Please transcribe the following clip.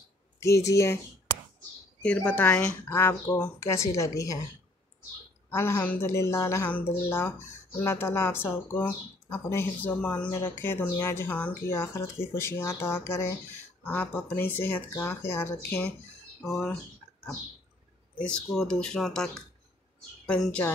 कीजिए, फिर बताएं आपको कैसी लगी है। अल्हम्दुलिल्लाह अल्हम्दुलिल्लाह। अल्लाह ताला आप सबको अपने हिफ्ज़ व अमान में रखे, दुनिया जहान की आखिरत की खुशियाँ अता करें। आप अपनी सेहत का ख्याल रखें और इसको दूसरों तक पहुँचाएँ।